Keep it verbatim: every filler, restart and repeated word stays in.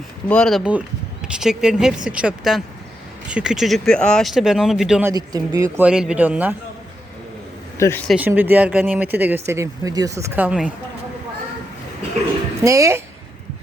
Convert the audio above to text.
Bu arada bu çiçeklerin hepsi çöpten. Şu küçücük bir ağaçtı, ben onu bidona diktim. Büyük varil bidonuna. Dur size şimdi diğer ganimeti de göstereyim. Videosuz kalmayın. Neyi?